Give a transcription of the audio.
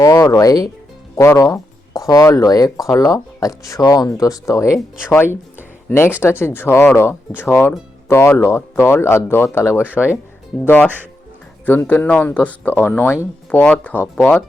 রয়ে কর, খ লয়ে খল, আর ছ অন্তস্থ হয়ে ছয়। নেক্সট আছে ঝড় ঝড়, তল তল, আর দ তালবশয়ে 10, যন্ত্রণ অন্তস্থ অ 9, পথ পথ।